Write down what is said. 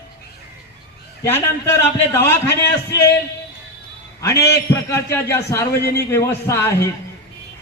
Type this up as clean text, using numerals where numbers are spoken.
त्यानंतर आपले दवाखाने असतील, अनेक प्रकारच्या ज्या सार्वजनिक व्यवस्था आहेत.